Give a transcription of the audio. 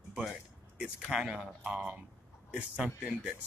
But it's kind of, it's something that's